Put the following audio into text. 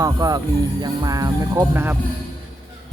อกก็มียังมาไม่ครบนะครับ